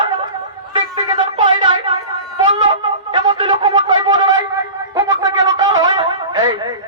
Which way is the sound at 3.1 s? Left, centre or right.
Centre.